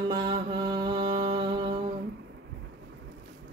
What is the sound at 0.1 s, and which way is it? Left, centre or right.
Music, centre.